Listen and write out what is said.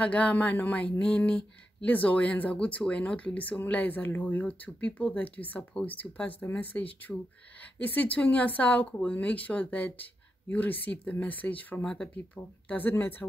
Phakama noma yinini, lizoyenza ukuthi wena udlulise umlayezo loyo to people that you're supposed to pass the message to. Isithunywa sakho will make sure that you receive the message from other people. Doesn't matter.